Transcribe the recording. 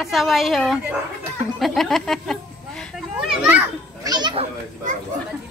Saway ho.